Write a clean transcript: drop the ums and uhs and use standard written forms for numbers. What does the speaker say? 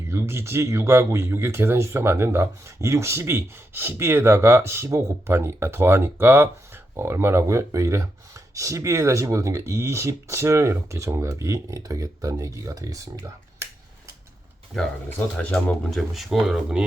6이지. 6하고 2. 6이 계산 실수하면 안 된다. 2, 6, 12. 12에다가 15 곱하니, 더하니까 얼마라고요? 왜 이래? 12에다 15 더하니까 27 이렇게 정답이 되겠다는 얘기가 되겠습니다. 자, 그래서 다시 한번 문제 보시고 여러분이.